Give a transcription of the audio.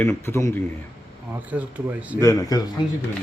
얘는 부동등이에요. 아, 계속 들어와 있어요? 네네, 계속 상시등이에요.